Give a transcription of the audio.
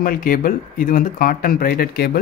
Cable. இது வந்து cotton braided cable.